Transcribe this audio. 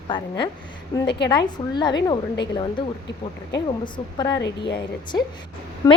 பாருங்கள், இந்த கெடாய் ஃபுல்லாகவே நான் உருண்டைகளை வந்து உருட்டி போட்டிருக்கேன். ரொம்ப சூப்பராக ரெடி ஆயிருச்சு.